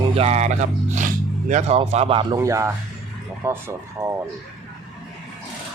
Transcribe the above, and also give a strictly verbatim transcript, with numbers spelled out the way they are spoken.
งยานะครับ เนื้อทองฝาบาทลงยาหลวงพ่อโสธร